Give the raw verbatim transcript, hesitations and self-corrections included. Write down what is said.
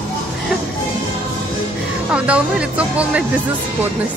А у Далмы лицо полной безысходности.